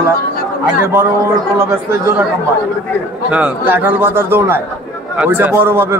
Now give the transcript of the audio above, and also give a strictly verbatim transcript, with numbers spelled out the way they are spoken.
আগে বড় বাবের কলা ব্যস্ত জোড়া কাম্বায়, হ্যাঁ, কাঁঠাল পাতার দৌড়ায়, ওইটা বড় বাবের।